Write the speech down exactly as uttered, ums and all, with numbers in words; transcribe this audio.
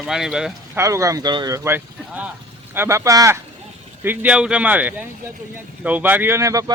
માની બધા સારું કામ કરો છો ભાઈ. આ બાપા, ઠીક જાવું તમારે તો ઉભા રહ્યો ને બાપા.